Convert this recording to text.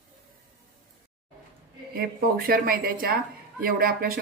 हे पौशर मैद्याच्या एवढ्या आपल्या.